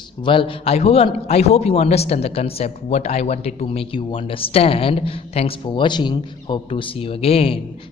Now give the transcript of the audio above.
Well, I hope you understand the concept what I wanted to make you understand. Thanks for watching. Hope to see you again.